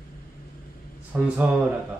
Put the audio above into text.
선선하다.